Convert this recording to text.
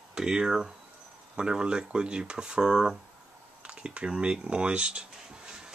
Beer, whatever liquid you prefer. Keep your meat moist.